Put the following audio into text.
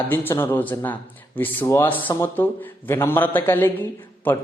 ప్రార్థించిన రోజున విశ్వాసముతో వినమ్రత కలిగి.